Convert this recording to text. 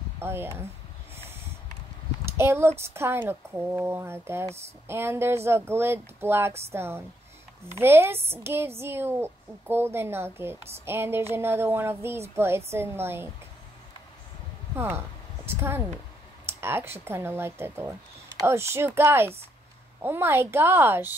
Oh yeah. It looks kind of cool, I guess. And there's a glit blackstone. This gives you golden nuggets. And there's another one of these, but it's in like... Huh. It's kind of... I actually kind of like that door. Oh, shoot, guys. Oh, my gosh.